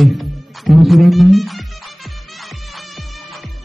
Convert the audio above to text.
କୌଣସି ରନ୍ ନାହିଁ।